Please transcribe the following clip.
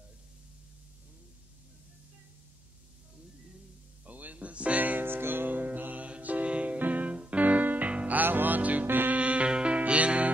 When the saints go marching in, I want to be in.